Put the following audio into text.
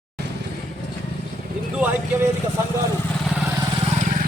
హిందూ ఐక్యవేదిక సంఘాలు.